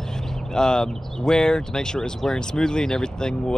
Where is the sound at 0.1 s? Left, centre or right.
Left.